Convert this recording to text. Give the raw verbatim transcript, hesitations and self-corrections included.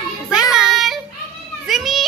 Zemal, Zimi.